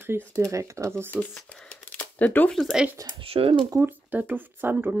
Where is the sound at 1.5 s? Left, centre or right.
Left.